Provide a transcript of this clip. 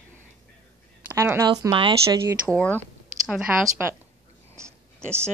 I don't know if Maya showed you a tour of the house, but this